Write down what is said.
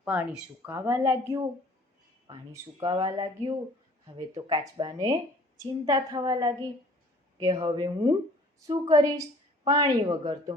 પાણી સુકાવા લાગ્યું, પાણી સુકાવા લાગ્યું. હવે તો કાચબાને ચિંતા થવા લાગી કે હવે હું શું કરીશ? પાણી વગર તો.